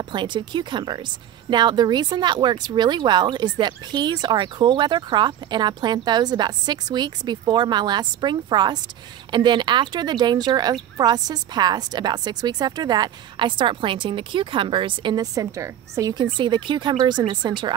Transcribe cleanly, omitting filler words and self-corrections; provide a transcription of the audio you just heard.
Planted cucumbers. Now, the reason that works really well is that peas are a cool weather crop, and I plant those about 6 weeks before my last spring frost. And then after the danger of frost has passed, about 6 weeks after that, I start planting the cucumbers in the center. So you can see the cucumbers in the center.